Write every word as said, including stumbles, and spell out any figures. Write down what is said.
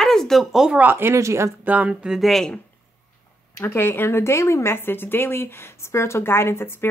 That is the overall energy of um, the day. Okay, and the daily message, the daily spiritual guidance that Spirit